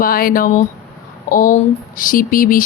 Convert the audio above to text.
নমঃ। ওং শিপি।